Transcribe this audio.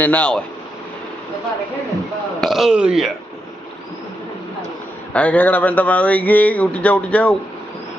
ના હોય. હવે ઠેકડા બેન, તમે આવી ગઈ, ઉઠી જાઓ, ઉઠી જાઓ.